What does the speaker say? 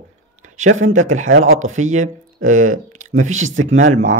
شايف عندك الحياة العاطفية مفيش استكمال معاه.